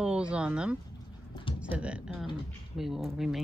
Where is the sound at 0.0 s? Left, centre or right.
Centre.